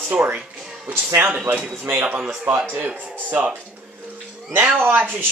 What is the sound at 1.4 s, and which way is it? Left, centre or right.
Speech, right.